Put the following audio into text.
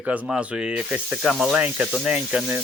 Яка змазує, якась така маленька, тоненька, не,